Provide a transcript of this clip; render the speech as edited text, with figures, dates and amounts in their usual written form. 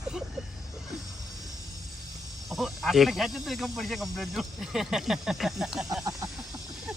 આટલે ખેંચે તો એકમ પડશે કમ્પ્લીટ જો.